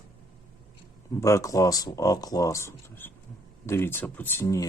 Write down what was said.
Б класу, А класу. Тобто, дивіться по ціні.